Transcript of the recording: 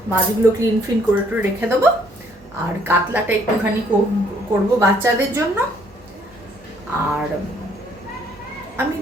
মাছগুলো clean Flynn করে টোরে রেখে দেবো। আর কাতলাটা একটুখানি করবো বাচ্চাদের জন্য। আর আমি